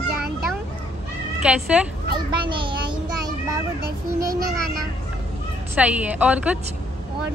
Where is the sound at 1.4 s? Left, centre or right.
Centre.